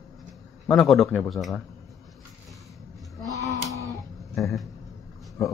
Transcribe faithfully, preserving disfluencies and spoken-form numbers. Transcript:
Mana kodoknya, Pusaka? Eh.